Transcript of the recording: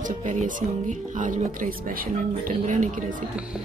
सब खैरियत से होंगे। आज बकरा स्पेशल में मटन बिरयानी की रेसिपी।